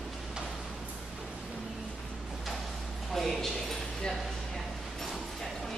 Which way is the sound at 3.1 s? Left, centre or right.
Centre.